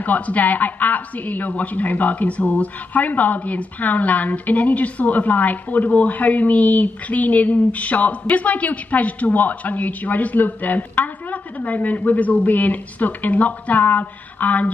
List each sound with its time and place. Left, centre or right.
0.0 s a woman's voice: left